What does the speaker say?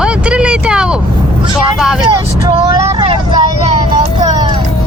ഇത്തിരി ലേറ്റ് ആവും, സ്വാഭാവികം. സ്ട്രോളർ എടുത്താൽ.